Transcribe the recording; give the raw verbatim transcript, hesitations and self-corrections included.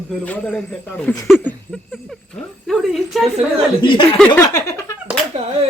वादळ्यांच्या काढून. एवढी इच्छा कसं झालं ती? बरं का?